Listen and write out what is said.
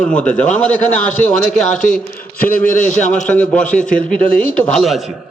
মধ্যে যাবো। আমার এখানে আসে, অনেকে আসে, ছেলে মেয়েরা এসে আমার সঙ্গে বসে, সেলফি তোলে, এই তো ভালো আছি।